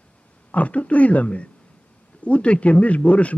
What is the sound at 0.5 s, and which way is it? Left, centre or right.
A man's voice, left.